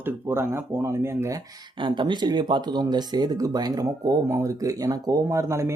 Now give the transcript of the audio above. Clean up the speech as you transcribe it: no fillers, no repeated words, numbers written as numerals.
போகிறாங்க. போனாலுமே அங்கே தமிழ்ச்செல்வியை பார்த்ததும் அங்கே சேதுக்கு பயங்கரமாக கோவமாகவும் இருக்குது. ஏன்னா கோவமாக இருந்தாலுமே.